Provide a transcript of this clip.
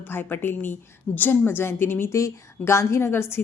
વલ્લભભાઈ પટેલની જન્મ જયંતિ નિમિત્તે ગાંધીનગર સ્થિત.